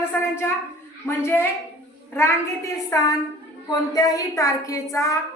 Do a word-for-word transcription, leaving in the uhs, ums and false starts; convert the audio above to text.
सगळ्यांच्या? म्हणजे रांगेतील स्थान कोणत्याही तारखेचा.